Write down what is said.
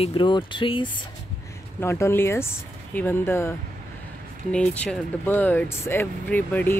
We grow trees, not only us, even the nature, the birds, everybody.